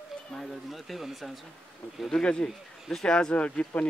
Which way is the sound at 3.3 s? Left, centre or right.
Left.